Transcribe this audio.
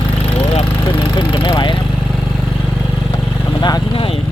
โอ้ครับขึ้นขึ้นจะไม่ไหวนะครับ ธรรมดาที่ไหน